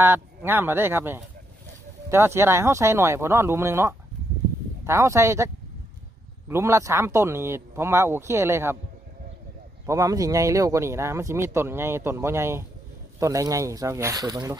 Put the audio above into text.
งามแล้วเด้ครับนี่ แต่ว่าเสียดายเฮาใส่หน่อยพอเนาะ หลุมหนึ่งเนาะ ถ้าเฮาใส่จักหลุมละสามต้นนี่ ผมว่าโอเคเลยครับ เพราะว่ามันสิใหญ่เร็วกว่านี้นะ มันสิมีต้นใหญ่ต้นบ่ใหญ่ ต้นใดใหญ่อีกซะ เดี๋ยวไปเบิ่งดู